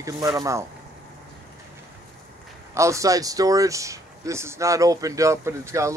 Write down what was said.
You can let them out. Outside storage, this is not opened up, but it's got a